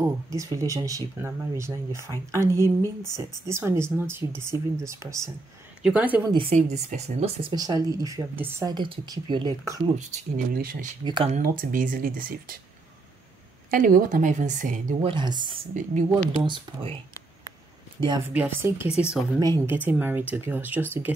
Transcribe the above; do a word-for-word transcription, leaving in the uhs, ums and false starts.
Oh, this relationship, now marriage, now you fine. And he means it. This one is not you deceiving this person. You cannot even deceive this person, most especially if you have decided to keep your leg closed in a relationship. You cannot be easily deceived. Anyway, what am I even saying? The world has, the world don't spoil. They have, we have seen cases of men getting married to girls just to get